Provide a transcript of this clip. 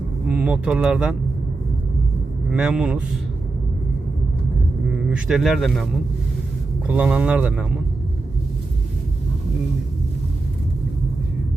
Motorlardan memnunuz. Müşteriler de memnun. Kullananlar da memnun.